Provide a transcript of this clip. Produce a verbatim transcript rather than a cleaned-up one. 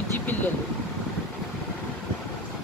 బుజ్జి పిల్లలు.